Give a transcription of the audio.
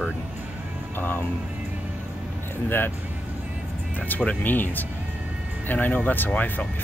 Burden. And that's what it means. And I know that's how I felt.